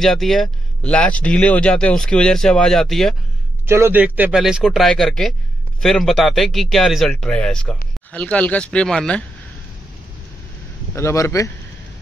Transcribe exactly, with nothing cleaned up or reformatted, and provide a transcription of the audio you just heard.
जाती है, लैच ढीले हो जाते हैं, उसकी वजह से आवाज आती है। चलो देखते हैं पहले इसको ट्राई करके, फिर बताते हैं कि क्या रिजल्ट रहेगा इसका। हल्का हल्का स्प्रे मारना है रबर पे।